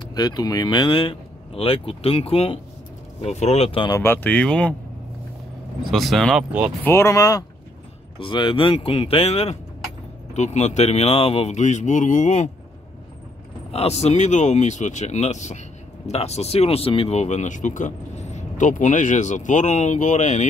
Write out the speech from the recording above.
Ето ме и мене, леко тънко, в ролята на бата Иво, с една платформа за един контейнер, тук на терминала в Дуисбургово. Аз съм идвал, мисля, че... Да, със сигурност съм идвал веднъж тука. То понеже е затворено отгоре, не.